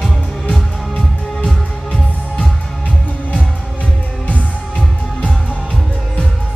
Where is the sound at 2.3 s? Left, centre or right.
Left.